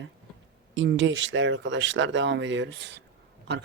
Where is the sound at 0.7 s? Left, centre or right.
Right.